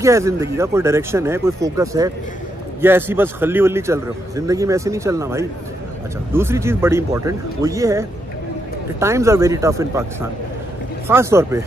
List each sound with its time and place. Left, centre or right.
0.0 s a man's voice: centre
11.1 s a man's voice: centre